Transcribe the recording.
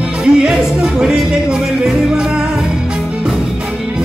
Y esto fuerte como el verde.